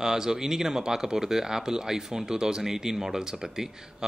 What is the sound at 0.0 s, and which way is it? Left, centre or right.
Speech, right.